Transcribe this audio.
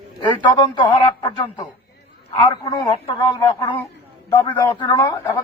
এই তদন্ত হওয়ার আগ পর্যন্ত আর কোনো হট্টগোল বা কোনো দাবি দেওয়া ছিল না। এখন।